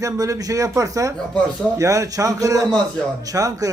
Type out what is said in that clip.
Böyle bir şey yaparsa Yaparsa yani Çankırı tutulamaz yani. Çankırı.